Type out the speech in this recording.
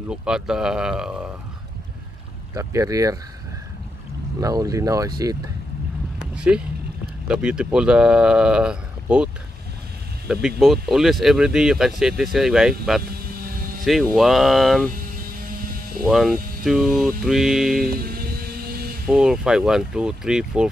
Look at the carrier. Now only now I see it. See the beautiful the boat, the big boat. Always every day you can see it this way, but see 1, 1, 2, 3, 4, 5, 1, 2, 3, 4,